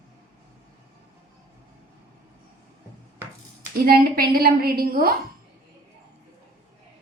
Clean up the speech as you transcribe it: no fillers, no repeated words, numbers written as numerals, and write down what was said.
ఇదండి pendulum reading.